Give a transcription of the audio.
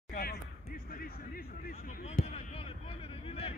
Ništa više, ništa više. Pomeraj dole, pomeraj, Mile.